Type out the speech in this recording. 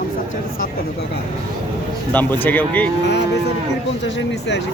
দাম বলছে কেউ কি? হ্যাঁ, বেচা বিক্রি 50-এর নিচে আসে।